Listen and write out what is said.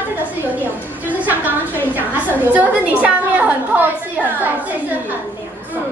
这个是有点，就是像刚刚薛丽讲，它是有点就是你下面很透气，很透气，这是很凉爽。